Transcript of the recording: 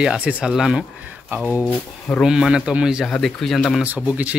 ଆସି ସାରିଲାନ। ଆଉ ରୁମ୍ ମାନେ ତ ମୁଇଁ ଯାହା ଦେଖୁଛେଁ, ଯେନ୍ତା ମାନେ ସବୁ କିଛି।